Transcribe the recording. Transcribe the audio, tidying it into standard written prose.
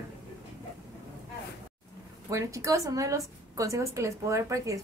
Bueno chicos, uno de los consejos que les puedo dar para que